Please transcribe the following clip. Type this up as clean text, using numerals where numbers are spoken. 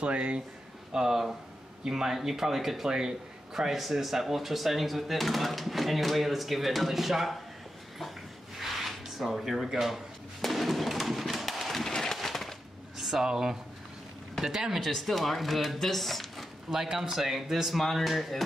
Play, you probably could play Crysis at ultra settings with it, but anyway, let's give it another shot. So here we go. So the damages still aren't good. This, like I'm saying, this monitor is